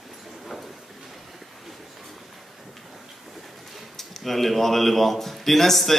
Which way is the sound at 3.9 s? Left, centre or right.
Centre.